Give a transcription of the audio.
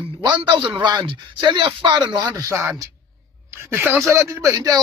1000 rand seliyafana no 100 rand. Nihlanganisela libe into.